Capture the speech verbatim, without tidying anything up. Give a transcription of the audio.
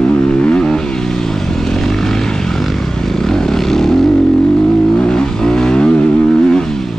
(no speech)